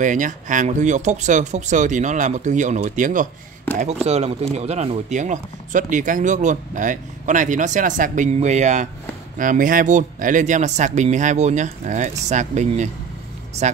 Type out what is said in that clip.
Về nhá, hàng của thương hiệu Foxer. Foxer thì nó là một thương hiệu nổi tiếng rồi. Đấy, Foxer là một thương hiệu rất là nổi tiếng rồi, xuất đi các nước luôn. Đấy, con này thì nó sẽ là sạc bình 12V. Đấy, lên cho em là sạc bình 12V nhá. Đấy, sạc bình này. Sạc.